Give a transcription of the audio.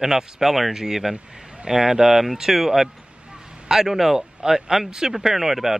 enough spell energy even. And two, I don't know, I'm super paranoid about